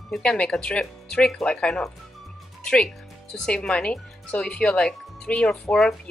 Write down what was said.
You can make a trick, like kind of trick to save money. So if you're like 3 or 4